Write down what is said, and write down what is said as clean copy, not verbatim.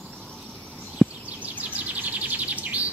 (no speech)